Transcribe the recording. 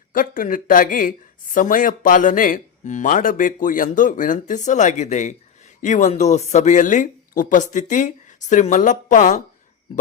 ಕಟ್ಟುನಿಟ್ಟಾಗಿ ಸಮಯ ಪಾಲನೆ ಮಾಡಬೇಕು ಎಂದು ವಿನಂತಿಸಲಾಗಿದೆ. ಈ ಒಂದು ಸಭೆಯಲ್ಲಿ ಉಪಸ್ಥಿತಿ ಶ್ರೀ ಮಲ್ಲಪ್ಪ.